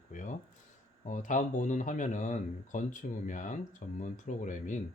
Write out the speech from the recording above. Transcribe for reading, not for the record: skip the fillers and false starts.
고요. 다음 보는 화면은 건축음향 전문 프로그램인